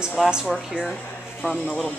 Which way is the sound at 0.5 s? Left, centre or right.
Centre.